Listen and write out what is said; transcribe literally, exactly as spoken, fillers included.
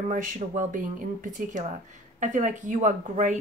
Emotional well-being in particular. I feel like you are great.